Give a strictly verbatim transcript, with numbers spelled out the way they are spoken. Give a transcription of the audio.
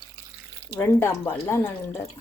ரெண்டு அம்பால் தான் நான் இந்த.